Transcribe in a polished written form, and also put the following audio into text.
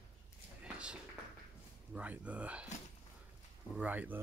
It's right there. Right there.